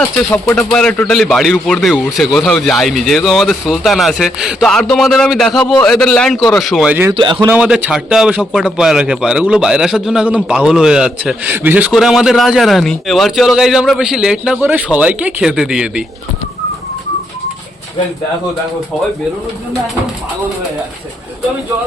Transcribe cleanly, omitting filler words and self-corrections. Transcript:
যাচ্ছে সবকটা পায়রা টোটালি বাড়ির উপর দিয়ে উঠছে, কোথাও যায়নি, যেহেতু আমাদের সুলতান আছে। তো আর তোমাদের আমি দেখাবো এদের ল্যান্ড করার সময়, যেহেতু এখন আমাদের ছাড়তে হবে সবকটা পায়রাকে। পায়রাগুলো বাইরে আসার জন্য একদম পাগল হয়ে যাচ্ছে, বিশেষ করে আমাদের রাজা রানী। এবার চলো গাইজ, আমরা বেশি লেট না করে সবাইকে খেতে দিয়ে দিই। Guys, দেখো দেখো, সবাই বেরোনোর জন্য একদম পাগল হয়ে যাচ্ছে। তো আমি জল।